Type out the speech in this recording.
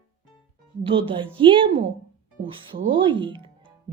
Додаємо у слоїк.